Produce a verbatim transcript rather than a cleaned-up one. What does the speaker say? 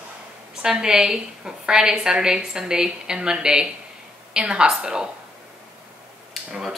Sunday, Friday, Saturday, Sunday, and Monday in the hospital. And we'll have